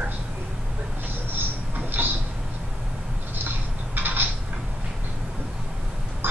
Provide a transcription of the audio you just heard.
Witnesses. Oops.